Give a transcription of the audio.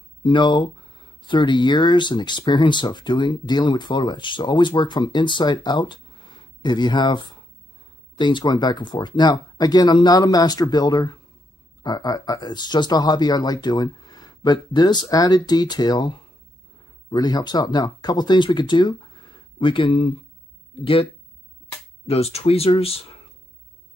Know through the years and experience of dealing with photoetch. So always work from inside out if you have things going back and forth. Now, again, I'm not a master builder. It's just a hobby I like doing. But this added detail really helps out. Now, a couple things we could do. We can get those tweezers.